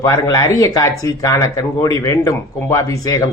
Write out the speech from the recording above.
பாருங்கள், அரிய காட்சி காண கண்கோடி வேண்டும். கும்பாபிஷேகம்.